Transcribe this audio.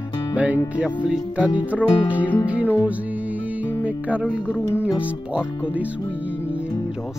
Benché afflitta di tronchi rugginosi, m'è caro il grugno sporco dei suini e i